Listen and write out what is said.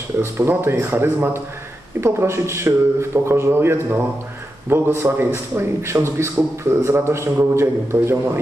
wspólnotę, jej charyzmat i poprosić w pokorze o jedno błogosławieństwo i ksiądz biskup z radością go udzielił. Powiedział, no